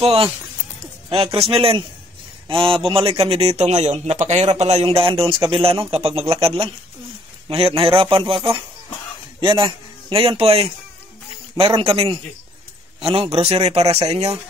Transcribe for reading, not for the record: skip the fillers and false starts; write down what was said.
Po, Chris Milen, bumalik kami dito ngayon. Napakahirap pala yung daan doon sa kabila, no? Kapag maglakad lang. Nahirapan po ako. Yan ah. Ngayon po ay mayroon kaming grocery para sa inyo.